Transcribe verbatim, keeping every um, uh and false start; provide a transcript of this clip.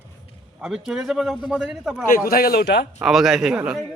আমি চলে যাবো যখন তোমাদের নিয়ে, তারপর কোথায় গেল ওটা? আবার গায়েব হয়ে গেল।